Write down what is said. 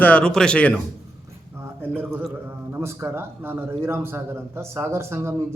ರೂಪುರೇಷೆ ಏನು? ಎಲ್ಲರಿಗೂ ನಮಸ್ಕಾರ. ನಾನು ರವಿರಾಮ್ ಸಾಗರ್ ಅಂತ, ಸಾಗರ್ ಸಂಗಮ್.